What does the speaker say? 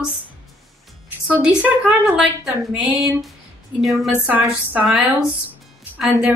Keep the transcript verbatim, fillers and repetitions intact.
So these are kind of like the main, you know, massage styles, and they're